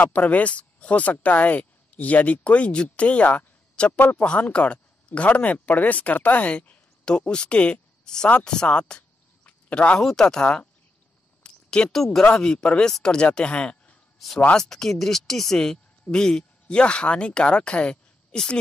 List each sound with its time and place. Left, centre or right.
0.0 s speech: left
9.5 s a sound: left
9.9 s speech: centre
11.4 s a sound: centre
11.9 s speech: centre
12.2 s speech: centre
14.1 s speech: centre